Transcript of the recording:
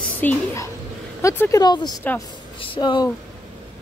See. Let's look at all the stuff. So,